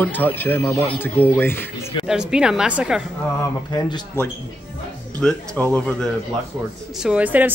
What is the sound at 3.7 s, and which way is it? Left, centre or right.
Speech, centre.